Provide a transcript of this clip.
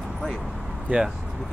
Play it. Yeah.